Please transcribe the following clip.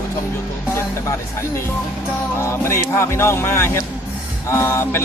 ช่อง YouTube เจ็ดแต่บ้านอีสานดี มื้อนี้พาพี่น้องมาเฮ็ด เป็น